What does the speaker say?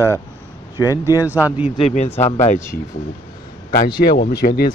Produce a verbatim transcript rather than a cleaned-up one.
玄天上帝这边参拜祈福，感谢我们玄天。